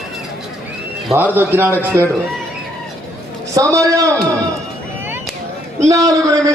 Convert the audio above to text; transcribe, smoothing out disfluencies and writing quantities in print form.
భారత్ వచ్చినాడు ఎక్స్లేటర్. సమయం 4 నిమిషాలు.